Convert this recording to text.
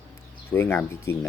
สวยงามจริงๆนะ